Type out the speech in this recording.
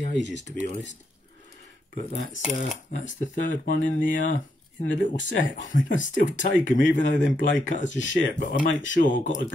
Ages, to be honest. But that's the third one in the little set. I mean, I still take them, even though them blade cutters are shit. But I make sure I've got a